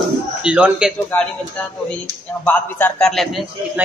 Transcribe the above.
Loan पे तो गाड़ी मिलता है, तो भी यहाँ बात विचार कर लेते हैं कितना।